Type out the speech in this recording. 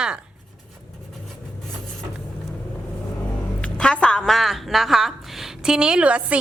ถ้า 3 มานะคะ ทีนี้เหลือ